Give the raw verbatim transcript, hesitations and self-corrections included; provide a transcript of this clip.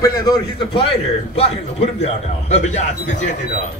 Peleador, he's a fighter. Bájenlo, put him down now. Ya, suficiente, no.